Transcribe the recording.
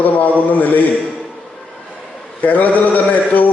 മാകുന്ന നിലയിൽ കേരളത്തിൽ തന്നെ ഏറ്റവും.